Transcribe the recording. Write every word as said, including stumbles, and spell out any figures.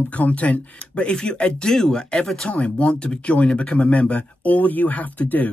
Content. But if you do at ever time want to join and become a member, all you have to do